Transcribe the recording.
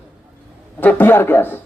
যে tear gas.